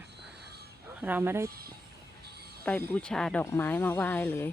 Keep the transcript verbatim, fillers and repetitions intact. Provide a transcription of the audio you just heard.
เราไม่ได้ ไปบูชาดอกไม้มาไหว้เลย